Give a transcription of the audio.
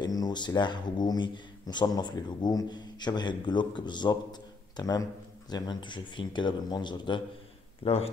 لأنه سلاح هجومي مصنف للهجوم شبه الجلوك بالظبط. تمام، زي ما أنتم شايفين كده بالمنظر ده. لو.